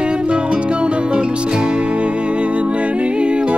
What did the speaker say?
No one's gonna understand anyway.